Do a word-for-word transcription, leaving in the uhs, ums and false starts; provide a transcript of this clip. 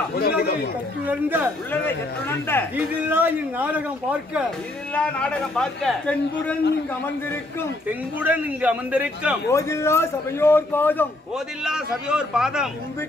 உள்ளதை கற்றுணர்ந்த உள்ளதை கற்றுணர்ந்த இதில்லா இந்நாடகம் பார்க்க இதில்லா நாடகம் பார்க்க தென்புடன் இங்கு அமர்ந்திருக்கும் தென்புடன் இங்கு அமர்ந்திருக்கும் போதில்லா சபையோர் பாதம் போதில்லா சபையோர் பாதம். கும்பிட்டு.